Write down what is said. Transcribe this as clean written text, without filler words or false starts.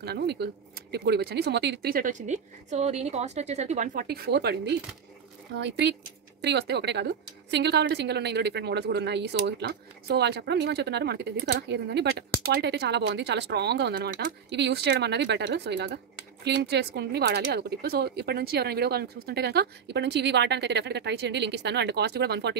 మీకు టిప్ కూడా ఇవ్వచ్చని. సో మొత్తం ఇది 3 సెట్ వచ్చింది. సో దీని కాస్ట్ వచ్చేసరికి 144 పడింది. ఈ 3 వస్తాయి, ఒకటే కాదు. సింగిల్ కావాలంటే సింగిల్ ఉన్నాయి, ఇందులో డిఫరెంట్ మోడల్స్ కూడా ఉన్నాయి. సో ఇట్లా సో వాళ్ళు చెప్పడం ఏమని చెప్తున్నారు మనకి తెలియదు కదా ఏది ఉందని, బట్ క్వాలిటీ అయితే చాలా బాగుంది, చాలా స్ట్రాంగ్గా ఉందన్నమాట. ఇవి యూస్ చేయడం అన్నది బెటర్. సో ఇలాగా క్లీన్ చేసుకుని వాడాలి, అదొక టిప్. సో ఇప్పటి నుంచి ఎవరైనా వీడియో కాల్ చూస్తుంటే కనుక ఇప్పటి నుంచి ఇవి వాడడానికి అయితే డెఫినెట్గా ట్రై చేయండి, లింక్ ఇస్తాను. అండ్ కాస్ట్ కూడా 140.